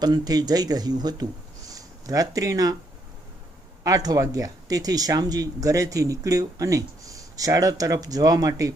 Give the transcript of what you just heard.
પંથે જઈ રહ્યું હતું. રાત્રિના 8 વાગ્યા. તેથી શ્યામજી ઘરેથી નીકળ્યો અને શાળા તરફ જવા માટે.